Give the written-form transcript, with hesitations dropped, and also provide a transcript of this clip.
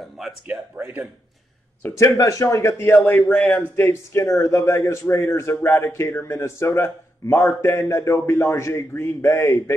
Let's get breaking. So Tim Vachon, you got the LA Rams. Dave Skinner, the Vegas Raiders. Eradicator, Minnesota. Martin Nadeau-Belanger, Green Bay.